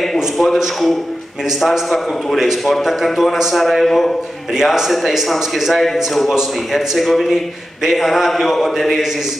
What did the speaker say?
Uz podršku Ministarstva kulture i sporta kantona Sarajevo, Rijaseta Islamske zajednice u Bosni i Hercegovini, BH Radio od Enezis.